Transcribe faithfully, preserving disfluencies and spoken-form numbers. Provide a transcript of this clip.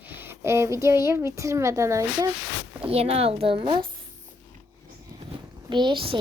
Ee, videoyu bitirmeden önce yeni aldığımız bir şey.